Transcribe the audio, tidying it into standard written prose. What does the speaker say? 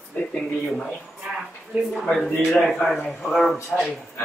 ลิฟต์ยังดีอยู่ไหม ไม่ดีได้ใครไงเขาก็ต้องใช้